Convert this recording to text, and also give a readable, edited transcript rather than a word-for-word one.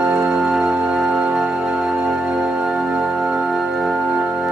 (no speech)